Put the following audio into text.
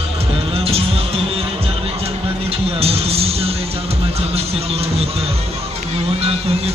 Dalam mewakili rencang-rencang panitia ugi rencang-rencang remaja Masjid Nurul Huda, nyuwun.